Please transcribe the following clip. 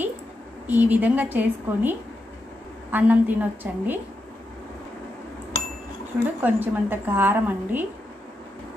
ఈ విధంగా చేసుకొని అన్నం తినొచ్చండి. చూడు, కొంచెం అంత కారం అండి.